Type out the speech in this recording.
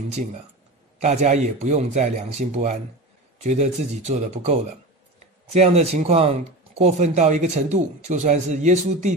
静了，大家也不用再良心不安，觉得自己做的不够了。这样的情况过分到一个程度，就算是耶稣弟。